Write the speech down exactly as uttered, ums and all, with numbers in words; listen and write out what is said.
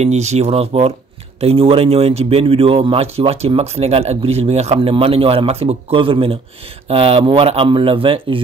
Ñi suivre Sport, tey ñu war a ñëween ci benn vidéo match ci wax ci match Sénégal ak Brésil bi nga xam ne mën nañoo wax ne match ba confirmé na, mu war a am le vingt.